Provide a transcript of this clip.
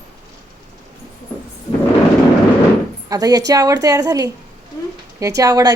आता याची आवड तयार झाली, याची आवड.